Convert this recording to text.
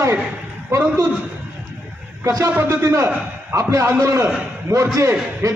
आहेत, परंतु कशा पद्धतीनं आपले आंदोलन, मोर्चे हे.